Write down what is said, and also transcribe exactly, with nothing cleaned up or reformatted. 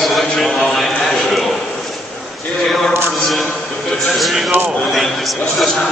Selection by Nashville. Taylor Arnson, There you go.